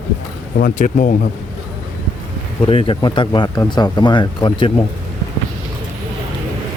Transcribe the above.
ประมาณ7 โมงครับ ผู้ใดอยากมาตักบาตรตอนเช้าก็มาก่อน7 โมง